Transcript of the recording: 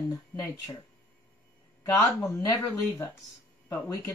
Nature. God will never leave us, but we can.